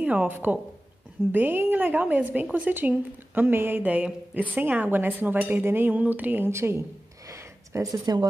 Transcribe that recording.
Ó, ficou bem legal mesmo, bem cozidinho. Amei a ideia. E sem água, né? Você não vai perder nenhum nutriente aí. Espero que vocês tenham gostado.